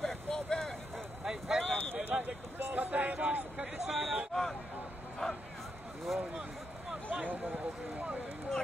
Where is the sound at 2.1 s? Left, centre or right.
Right.